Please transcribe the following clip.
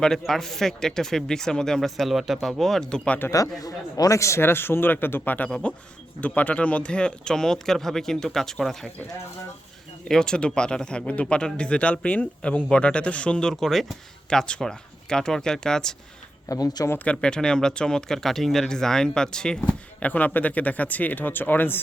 এবারে পারফেক্ট একটা ফেব্রিক্সের মধ্যে আমরা সালোয়ারটা পাবো, আর দোপাট্টাটা অনেক সেরা সুন্দর একটা দোপাট্টা পাবো। দোপাট্টাটার মধ্যে চমৎকারভাবে কিন্তু কাজ করা থাকবে। এই হচ্ছে দোপাট্টাটা থাকবে। দোপাট্টার ডিজিটাল প্রিন্ট এবং বর্ডারটাতে সুন্দর করে কাজ করা, কাটওয়ার্কের কাজ এবং চমৎকার প্যাটার্নে আমরা চমৎকার কাটিংয়ের ডিজাইন পাচ্ছি। এখন আপনাদেরকে দেখাচ্ছি, এটা হচ্ছে অরেঞ্জ।